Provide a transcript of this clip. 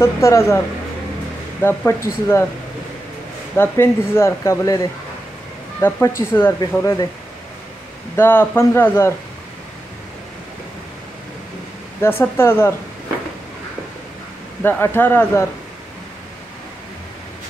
70,000، دا 25,000، دا 35,000 کابلی دی، دا 25,000 پېښوری دی، دا 15,000، دا 70,000، دا 18,000.